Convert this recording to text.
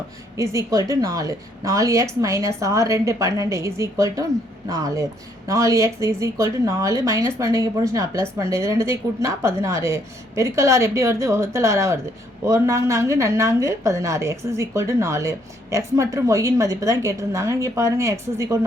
Is equal to 4. 4 X minus 6 2 12 is equal to 4. 4 X is equal to 4 minus 12 இங்கே போணுச்சுன்னா plus 12. இது ரெண்டுத்தையும் கூட்டினா 16. பெருக்கல் ஆறு எப்படி வருது? வகுத்தல் ஆறாக வருது. ஒரு நாங்கு நான்கு நன்னாங்கு 16. X is equal to 4. X மற்றும் ஒய்யின் மதிப்பு தான் கேட்டிருந்தாங்க. இங்கே பாருங்கள், X is equal.